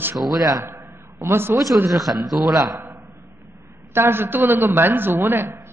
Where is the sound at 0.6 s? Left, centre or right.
Right.